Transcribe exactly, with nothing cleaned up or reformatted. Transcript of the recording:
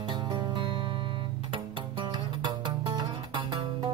(no speech)